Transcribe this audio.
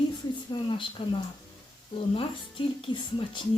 Підписуйтесь на наш канал. У нас тільки смачні.